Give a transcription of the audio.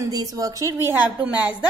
In this worksheet we have to match the